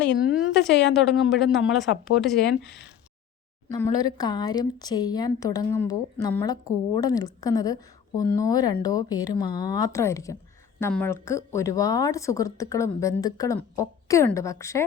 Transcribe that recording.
എന്ത് ചെയ്യാൻ തുടങ്ങുമ്പോഴും നമ്മളെ സപ്പോർട്ട് ചെയ്യാൻ, നമ്മളൊരു കാര്യം ചെയ്യാൻ തുടങ്ങുമ്പോൾ നമ്മളെ കൂടെ നിൽക്കുന്നത് ഒന്നോ രണ്ടോ പേര് മാത്രമായിരിക്കും. നമ്മൾക്ക് ഒരുപാട് സുഹൃത്തുക്കളും ബന്ധുക്കളും ഒക്കെയുണ്ട്. പക്ഷേ.